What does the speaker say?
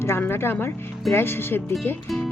রান্নাটা আমার প্রায় শেষের দিকে।